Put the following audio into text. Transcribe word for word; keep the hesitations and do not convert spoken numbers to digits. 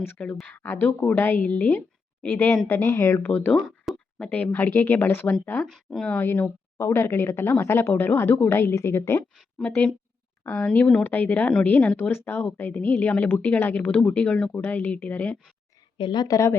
ಗಳು ಅದು ಕೂಡ ಇಲ್ಲಿ ಇದೆ ಅಂತಲೇ ಹೇಳ್ಬೋದು. ಮತ್ತು ಅಡುಗೆಗೆ ಬಳಸುವಂಥ ಏನು ಪೌಡರ್ಗಳಿರುತ್ತಲ್ಲ, ಮಸಾಲ ಪೌಡರು, ಅದು ಕೂಡ ಇಲ್ಲಿ ಸಿಗುತ್ತೆ. ಮತ್ತು ನೀವು ನೋಡ್ತಾ ಇದ್ದೀರಾ ನೋಡಿ, ನಾನು ತೋರಿಸ್ತಾ ಹೋಗ್ತಾ ಇದ್ದೀನಿ ಇಲ್ಲಿ. ಆಮೇಲೆ ಬುಟ್ಟಿಗಳಾಗಿರ್ಬೋದು, ಬುಟ್ಟಿಗಳನ್ನು ಕೂಡ ಇಲ್ಲಿ ಇಟ್ಟಿದ್ದಾರೆ. ಎಲ್ಲ ಥರ.